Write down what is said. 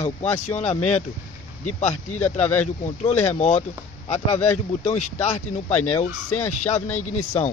Com acionamento de partida através do controle remoto, através do botão Start no painel, sem a chave na ignição.